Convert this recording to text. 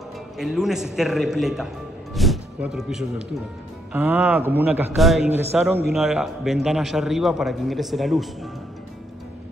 El lunes esté repleta. 4 pisos de altura. Ah, como una cascada ingresaron y una ventana allá arriba para que ingrese la luz.